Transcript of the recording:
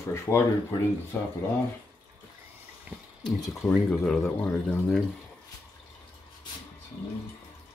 Fresh water to put in to top it off. Once the chlorine goes out of that water down there.